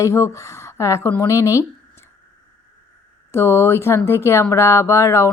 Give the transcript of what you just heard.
হোক, এখন মনে নেই। তো ওইখান থেকে আমরা আবার রওনা।